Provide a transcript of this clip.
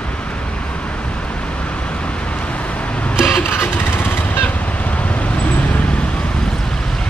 (no speech)